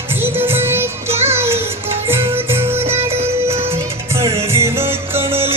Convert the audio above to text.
ഇതു മഴയ്ക്കായി തൊഴുതു നടുന്നു. അഴകിനായി തണൽ.